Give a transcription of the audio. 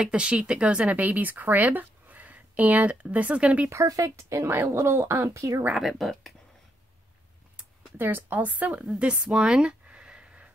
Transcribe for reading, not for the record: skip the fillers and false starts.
Like the sheet that goes in a baby's crib. And this is going to be perfect in my little Peter Rabbit book. There's also this one.